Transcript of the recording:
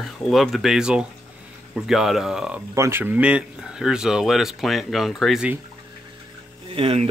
Love the basil. We've got a bunch of mint. Here's a lettuce plant gone crazy. And